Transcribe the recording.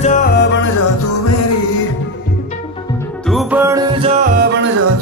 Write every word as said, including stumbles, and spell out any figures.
जा बन जा तू मेरी, तू बन जा बन जा।